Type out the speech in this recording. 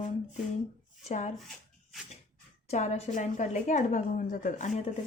2, 3, 4, 4 अशा लाईन काढल्या की 8 भाग होऊन जातात. आणि आता.